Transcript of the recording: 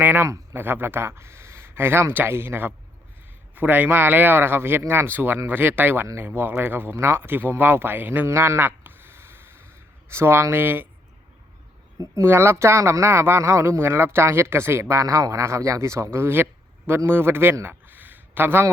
นะนำนะครับ แล้วก็ ให้ทำใจนะครับ ผู้ใดมาแล้วนะครับเฮ็ดงานสวนประเทศไต้หวันเนี่ยบอกเลยครับผมเนาะที่ผมเว้าไปหนึ่งงานหนัก สองนี่ เหมือนรับจ้างดำหน้าบ้านเฮาหรือเหมือนรับจ้างเฮ็ดเกษตรบ้านเฮานะครับ อย่างที่สองก็คือเฮ็ดเบิดมือเบิดเว้นน่ะ ทำทั้ง